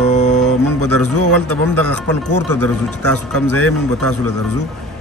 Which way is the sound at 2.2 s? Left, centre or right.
Left.